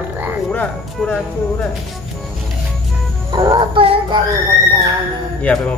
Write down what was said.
Kura, kura, kura. Apa pegang? Iya, mau.